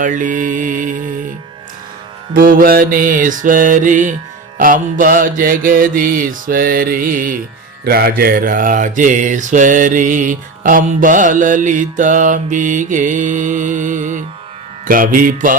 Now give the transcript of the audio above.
Bhuvaneswari Amba Jagadeeswari Rajarajeshwari Amba Lalithambigai. Kavi.